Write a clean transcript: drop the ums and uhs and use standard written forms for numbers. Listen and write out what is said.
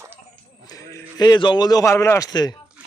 এই জঙ্গল দিয়েও পারবে না আসতে।